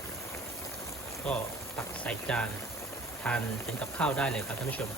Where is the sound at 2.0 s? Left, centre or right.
Centre.